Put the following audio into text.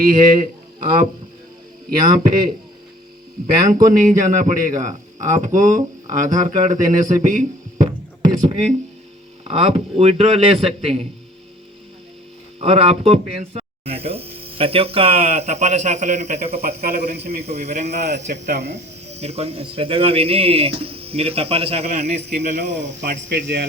है, आप यहाँ पे बैंक को नहीं जाना पड़ेगा। आपको आधार कार्ड देने से भी ऑफिस में आप विड्रॉ ले सकते हैं और आपको पेंशन అన్నట్టు ప్రతి ఒక్క తపాలా శాఖలోని ప్రతి ఒక్క పథకాల గురించి మీకు వివరంగా చెప్తాము. మీరు కొంచెం శ్రద్ధగా విని మీరు తపాలా శాఖలో అన్ని స్కీమ్లలో పార్టిసిపేట్ చేయాలి.